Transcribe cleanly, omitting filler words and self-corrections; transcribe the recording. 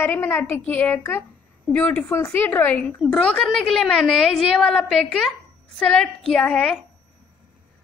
Carry Minati की एक beautiful सी drawing. Draw करने के लिए मैंने ये वाला पिक सेलेक्ट किया है।